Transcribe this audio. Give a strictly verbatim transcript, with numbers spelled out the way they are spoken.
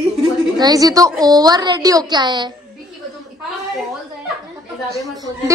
Guys ये तो over ready होके आए हैं।